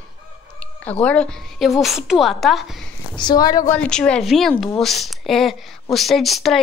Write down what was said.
Agora eu vou flutuar, tá? Se o Iron Golem estiver vindo, você distrai.